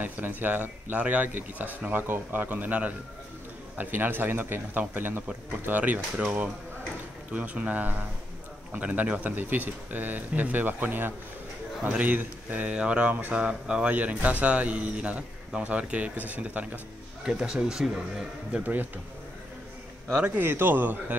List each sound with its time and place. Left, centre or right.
0.0 s speech: right
17.2 s speech: centre
20.2 s speech: right